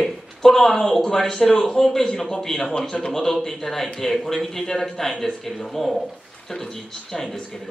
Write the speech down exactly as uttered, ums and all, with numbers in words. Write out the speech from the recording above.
このあのお配りしてるホームページのコピーの方にちょっと戻っていただいて、これ見ていただきたいんですけれども、ちょっと字ちっちゃいんですけれど。